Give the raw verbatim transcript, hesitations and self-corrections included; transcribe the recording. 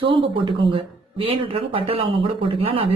சோம்பு போட்டுக்கோங்க. வேணுன்றவங்க பட்டை லவங்கம் கூட போட்டுக்கலாம். நான்.